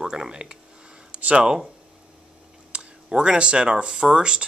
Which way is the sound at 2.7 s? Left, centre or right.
Centre.